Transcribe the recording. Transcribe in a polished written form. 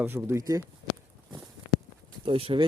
Вже буду йти. Той ще.